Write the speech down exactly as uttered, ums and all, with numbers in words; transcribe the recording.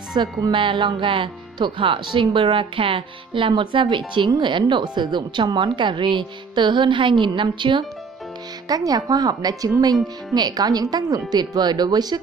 Curcuma longa thuộc họ Zingiberaceae là một gia vị chính người Ấn Độ sử dụng trong món cà ri từ hơn hai nghìn năm trước. Các nhà khoa học đã chứng minh nghệ có những tác dụng tuyệt vời đối với sức.